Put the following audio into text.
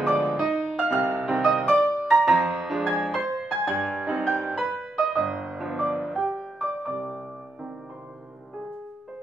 (no speech)